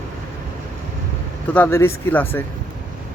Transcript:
তো তাদের স্কিল আছে।